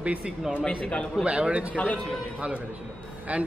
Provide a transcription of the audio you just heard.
Basic normal, খুব average, ভালো ছিল, ভালো খেতে ছিল। অ্যান্ড।